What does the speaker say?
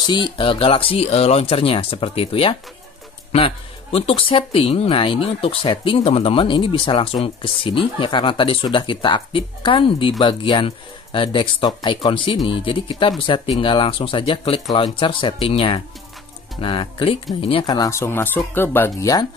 Si Galaxy Launchernya seperti itu ya. Nah, untuk setting, nah ini untuk setting teman-teman, ini bisa langsung ke sini ya, karena tadi sudah kita aktifkan di bagian desktop icon sini. Jadi kita bisa tinggal langsung saja klik launcher settingnya. Nah, klik, nah ini akan langsung masuk ke bagian